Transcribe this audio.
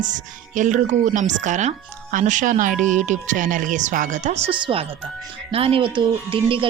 ಎಲ್ರಿಗೂ ನಮಸ್ಕಾರ. ಅನುಷಾ ನಾಯ್ಡು ಯೂಟ್ಯೂಬ್ ಚಾನಲ್ಗೆ ಸ್ವಾಗತ ಸುಸ್ವಾಗತ. ನಾನಿವತ್ತು ದಿಂಡಿಗಲ್.